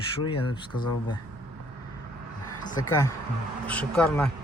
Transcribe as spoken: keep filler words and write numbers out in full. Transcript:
Що я б сказав би? Така шикарна.